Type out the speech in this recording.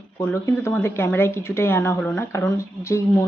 করলো, কিন্তু তোমাদের ক্যামেরায় কিছুটাই আনা হলো না, কারণ যেই মন।